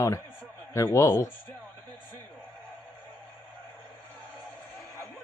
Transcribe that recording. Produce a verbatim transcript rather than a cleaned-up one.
And whoa.